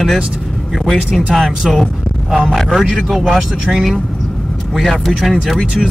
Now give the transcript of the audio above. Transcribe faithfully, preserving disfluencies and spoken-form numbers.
List, you're wasting time. So um, I urge you to go watch the training. We have free trainings every Tuesday.